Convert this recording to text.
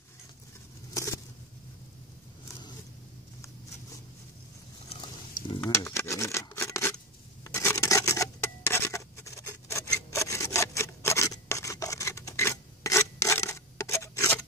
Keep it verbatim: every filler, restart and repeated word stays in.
That is great.